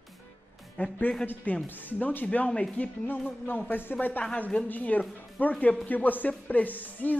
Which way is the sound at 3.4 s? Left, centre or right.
Left.